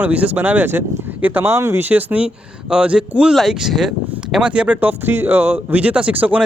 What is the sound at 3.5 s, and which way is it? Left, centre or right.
Speech, centre.